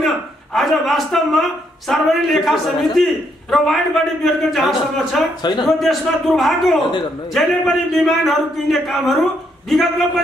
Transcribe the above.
आज वास्तवमा सार्वजनिक लेखा समिति र वाइड बडी ब्युरोको जहाँसम्म छ, यो देशमा दुर्भाग्य हो। जहिले पनि विमानहरू किन्ने कामहरू विगतमा।